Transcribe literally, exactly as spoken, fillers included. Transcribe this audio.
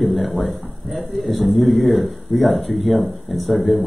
Him that way. That's it. It's a new year. We got to treat him and serve him.